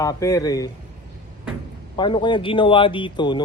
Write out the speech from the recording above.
Pere. Paano kaya ginawa dito, no?